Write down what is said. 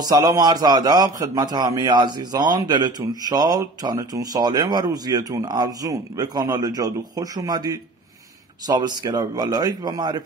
سلام و عرض ادب خدمت همه عزیزان، دلتون شاد، تنتون سالم و روزیتون افزون. به کانال جادو خوش اومدید. Subscribe و like و معرفی.